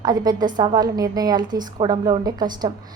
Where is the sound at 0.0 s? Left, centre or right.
Centre.